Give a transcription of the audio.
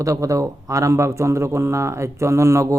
কোথাও কোথাও আরামবাগ, চন্দ্রকোনা, চন্দননগর।